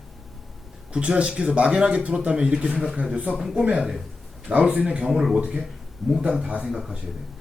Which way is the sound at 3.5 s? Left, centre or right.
Right.